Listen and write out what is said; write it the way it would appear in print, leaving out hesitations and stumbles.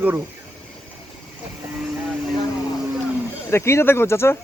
গরু। এটা কি জাতের গরু চাচা?